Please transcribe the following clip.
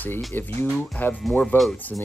If you have more votes than the